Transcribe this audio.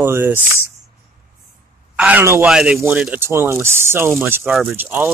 Of this. I don't know why they wanted a toy line with so much garbage. All